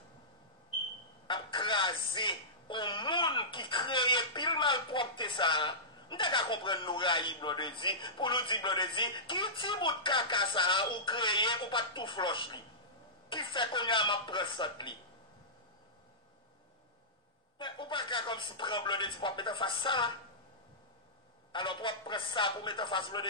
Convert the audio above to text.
Ap kraze on moun ki kreye pil malpwòpte sa a. M ta ka konprann nou rayi Blondedy pou nou di Blondedy ki ti bout kaka sa a ou kreye ou pat tou flòch li. Ki fè kounye a map pran sant li. Men ou pa ka kòmsi pran Blondedy pou ap met anfas sa. Alò pou ap pran sa pou met anfas Blondedy.